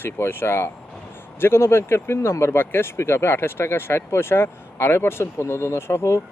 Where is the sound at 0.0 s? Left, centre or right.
Left.